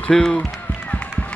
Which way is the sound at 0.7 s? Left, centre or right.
Left.